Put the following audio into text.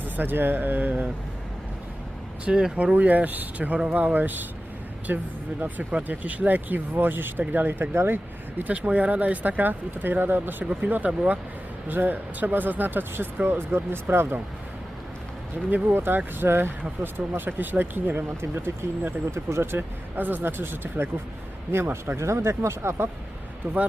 W zasadzie czy chorujesz, czy chorowałeś, czy na przykład jakieś leki wwozisz i tak dalej, i tak dalej. I też moja rada jest taka, i tutaj rada od naszego pilota była, że trzeba zaznaczać wszystko zgodnie z prawdą. Żeby nie było tak, że po prostu masz jakieś leki, nie wiem, antybiotyki, inne tego typu rzeczy, a zaznaczysz, że tych leków nie masz. Także nawet jak masz APAP, to warto.